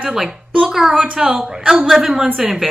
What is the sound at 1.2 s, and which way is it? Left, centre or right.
Speech, right.